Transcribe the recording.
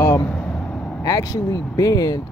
Actually banned.